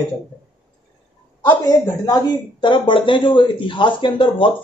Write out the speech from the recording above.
चलते हैं। अब एक घटना की तरफ बढ़ते हैं जो इतिहास के अंदर बहुत।